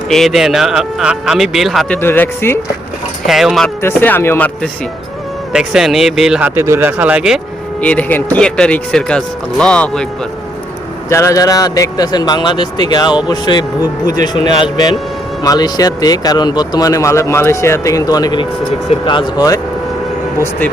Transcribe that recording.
এই দেন, আমি বেল হাতে ধরে রাখছি, হ্যাঁ মারতেছে, আমিও মারতেছি। দেখছেন, এই বেল হাতে ধরে রাখা লাগে। এই দেখেন কি একটা রিক্সের কাজ, আল্লাহু আকবার। যারা যারা দেখতেছেন বাংলাদেশ থেকে, অবশ্যই বুঝে শুনে আসবেন মালয়েশিয়াতে, কারণ বর্তমানে মালয়েশিয়াতে কিন্তু অনেক রিক্সের কাজ হয়, বুঝতেই।